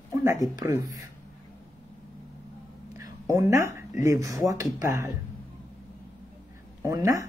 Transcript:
On a des preuves. On a les voix qui parlent. On a